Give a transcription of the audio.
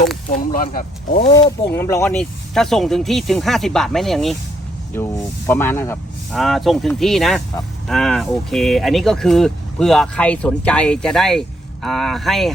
โป่งน้ำร้อนครับ โอ้โป่งน้ำร้อนนี่ถ้าส่งถึงที่ถึง 50 บาทไหมเนี่ยอย่างนี้ อยู่ประมาณนั้นครับ ส่งถึงที่นะ ครับ โอเค อันนี้ก็คือเผื่อใครสนใจจะได้ ให้